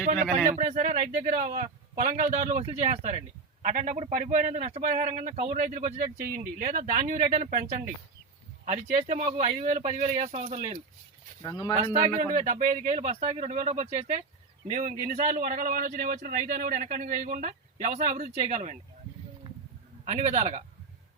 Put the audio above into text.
పడినప్పుడైనా సరే రైతు దగ్గర పొలంకాల దారులు వసూలు చేసేస్తారండి. అటువంటిప్పుడు పడిపోయినందుకు నష్టపరిహారం కింద కౌలు రైతులకు వచ్చేటట్టు చేయండి, లేదా ధాన్యం రేటును పెంచండి. అది చేస్తే మాకు 5,000 10,000 వేయాల్సిన అవసరం లేదు. బస్తాకి 2,000 75 కేజీలు బస్తాకి 2,000 రూపాయలు చేస్తే మేము ఇంక ఎన్నిసార్లు వడగల వాన వచ్చినా వచ్చిన రైతు అనేవాడు వెనకానికి వేయకుండా వ్యవసాయం అభివృద్ధి చేయగలమండి అన్ని విధాలుగా.